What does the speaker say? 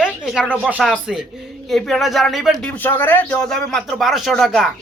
এই কারণে বসা আছে। এই পেয়ারটা যারা নেবেন ডিম সহকারে দেওয়া যাবে মাত্র 1200 টাকা।